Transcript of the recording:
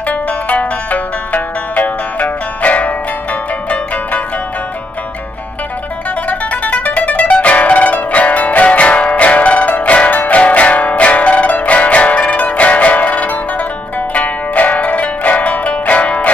(no speech)